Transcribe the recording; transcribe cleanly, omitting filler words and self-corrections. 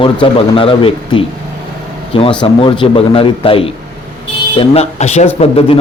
समोरचा बघणारा व्यक्ती किंवा समोरचे बघणारी ताई, त्यांना अशाच पद्धतीनं.